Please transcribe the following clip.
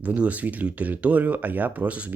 Вони освітлюють територію, а я просто собі.